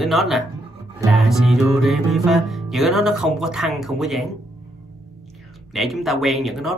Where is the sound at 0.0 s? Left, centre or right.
Centre.